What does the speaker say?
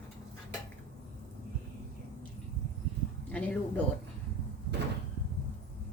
อันนี้ลูกโดด